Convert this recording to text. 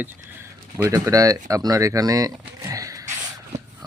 বইটা প্রায় আপনার এখানে।